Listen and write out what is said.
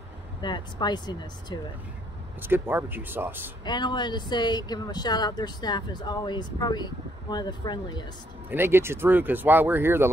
That spiciness to it. It's good barbecue sauce. And I wanted to say, give them a shout out. Their staff is always probably one of the friendliest. And they get you through because while we're here, the